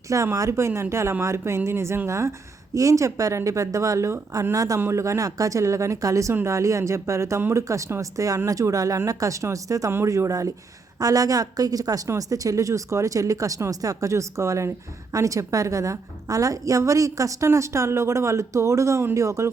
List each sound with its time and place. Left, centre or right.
0.3 s a woman's voice: right
4.8 s a woman's voice: right
9.9 s a woman's voice: right